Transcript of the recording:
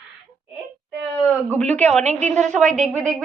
এই তো গুবলুকে অনেক দিন ধরে সবাই দেখবে দেখবে।